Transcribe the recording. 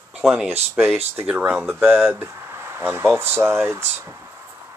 Plenty of space to get around the bed on both sides.